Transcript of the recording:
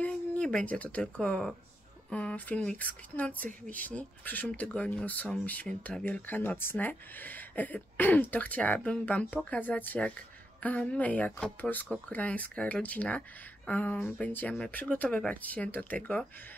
Nie będzie to tylko filmik z kwitnących wiśni. W przyszłym tygodniu są święta wielkanocne. To chciałabym Wam pokazać, jak my jako polsko-koreańska rodzina będziemy przygotowywać się do tego.